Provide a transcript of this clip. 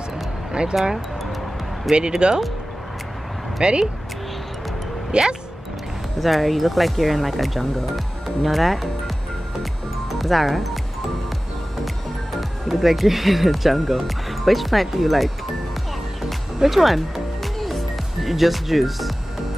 Right, Zara? Ready to go? Ready? Yes? Zara, you look like you're in like a jungle. You know that? Zara? You look like you're in a jungle. Which plant do you like? Which one? Just juice.